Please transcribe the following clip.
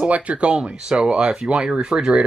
Electric only, so if you want your refrigerator